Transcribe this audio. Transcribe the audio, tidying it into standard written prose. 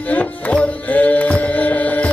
Ten sorte.